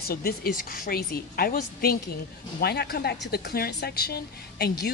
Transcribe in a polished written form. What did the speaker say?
So this is crazy. I was thinking, why not come back to the clearance section and